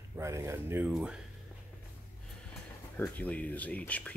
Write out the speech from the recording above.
Riding a new Hercules HP.